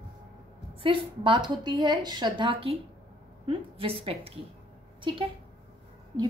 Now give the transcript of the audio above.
सिर्फ बात होती है श्रद्धा की, रिस्पेक्ट की, ठीक है। You.